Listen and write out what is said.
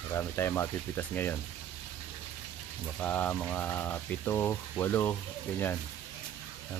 Marami tayong mapipitas ngayon. Baka mga 7, 8, ganyan.